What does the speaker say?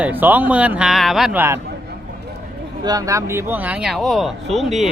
25,000 บาท เครื่องดำดี พวกหางยาว โอ้ สูงดี